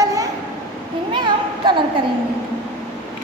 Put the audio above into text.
हैं, इनमें हम कलर करेंगे।